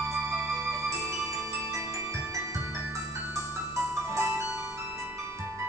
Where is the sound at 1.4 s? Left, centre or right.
Right.